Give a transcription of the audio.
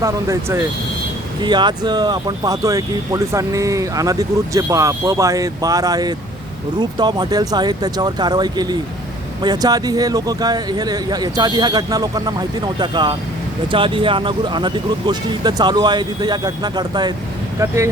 आणून द्यायचं आहे की आज आपण पाहतोय की पोलिसांनी अनधिकृत जे पब आहेत, बार आहेत, रूफटॉप हॉटेल्स आहेत, त्याच्यावर कारवाई केली. मग याच्या आधी हे लोक काय, याच्या आधी ह्या घटना लोकांना माहिती नव्हत्या का? याच्या आधी हे अनधिकृत गोष्टी इथं चालू आहेत, इथं या घटना घडतायत का ते?